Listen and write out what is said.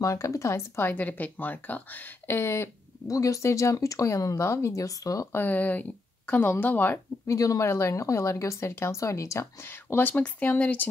Marka, bir tanesi Payidar İpek marka. Bu göstereceğim 3 oyanın da videosu kanalımda var. Video numaralarını oyaları gösterirken söyleyeceğim. Ulaşmak isteyenler için